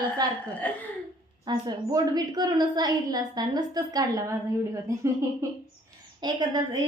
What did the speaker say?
सारखं असं बोट बीट करूनच सांगितलं असता, नसतंच काढला माझा व्हिडिओ त्यांनी. एखादाच.